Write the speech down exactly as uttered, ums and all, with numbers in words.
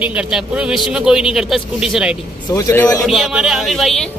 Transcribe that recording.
करता है, पूरे विश्व में कोई नहीं करता स्कूटी से राइडिंग। सोचने वाली बात। ये हमारे आमिर भाई हैं।